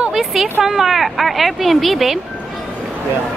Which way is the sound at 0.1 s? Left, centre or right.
Centre.